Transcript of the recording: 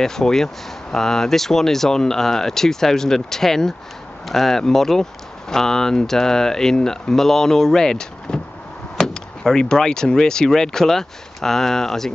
For you. This one is on a 2010 model and in Milano red. Very bright and racy red colour. As you